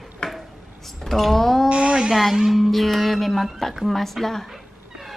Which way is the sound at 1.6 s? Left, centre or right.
Right.